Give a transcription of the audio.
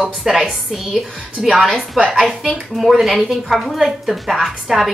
That I see, to be honest, but I think more than anything, probably like the backstabbing.